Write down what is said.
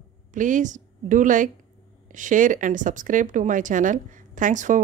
Please do like, share and subscribe to my channel. Thanks for.